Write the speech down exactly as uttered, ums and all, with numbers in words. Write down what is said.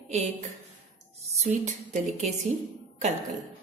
एक sweet delicacy कलकल।